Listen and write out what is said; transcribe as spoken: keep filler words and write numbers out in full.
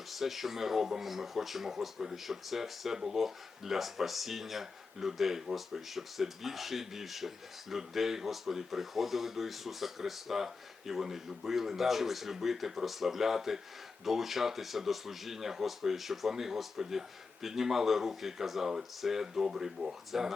Все, що ми робимо, ми хочемо, Господи, щоб це все було для спасіння людей, Господи, щоб все більше і більше людей, Господи, приходили до Ісуса Христа, і вони любили, навчились любити, прославляти, долучатися до служіння, Господи, щоб вони, Господи, піднімали руки і казали: це добрий Бог, це Да.